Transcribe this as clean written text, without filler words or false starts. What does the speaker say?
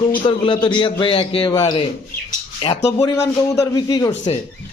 কবুতরগুলো তো রিয়াদ ভাই একেবারে এত পরিমাণ কবুতর বিক্রি করছে।